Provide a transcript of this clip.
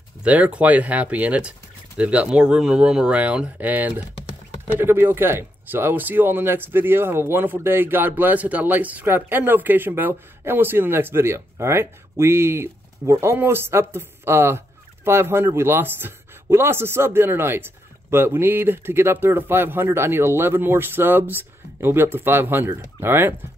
They're quite happy in it. They've got more room to roam around, and I think they're going to be okay. So I will see you all in the next video. Have a wonderful day. God bless. Hit that like, subscribe, and notification bell, and we'll see you in the next video. All right? We were almost up to 500. We lost a sub the other night, but we need to get up there to 500. I need 11 more subs, and we'll be up to 500. All right?